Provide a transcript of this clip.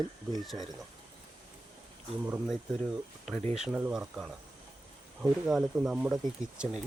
ഉപയോഗിച്ചായിരുന്നു. ഈ മുറം നെയ്ത്തൊരു ട്രഡീഷണൽ വർക്കാണ്. ഒരു കാലത്ത് നമ്മുടെയൊക്കെ കിച്ചണിൽ.